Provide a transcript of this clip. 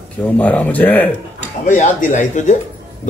क्यों मारा मुझे? अबे याद दिलाई तुझे।